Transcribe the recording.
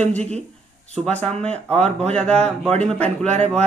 mg की सुबह शाम में। और बहुत ज़्यादा बॉडी में पेनकिलर है, बहुत।